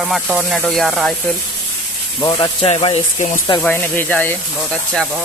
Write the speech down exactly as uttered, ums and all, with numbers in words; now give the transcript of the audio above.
Tornado यार rifle बहुत अच्छा है भाई, इसके मुश्ताक भाई ने भेजा है, बहुत अच्छा बहुत।